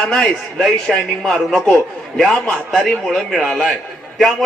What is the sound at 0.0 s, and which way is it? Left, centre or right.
A man's voice, centre.